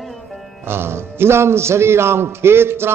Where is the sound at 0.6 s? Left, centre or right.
Right.